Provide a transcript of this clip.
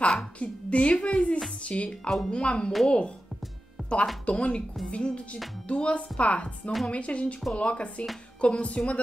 Que deva existir algum amor platônico vindo de duas partes. Normalmente a gente coloca assim como se uma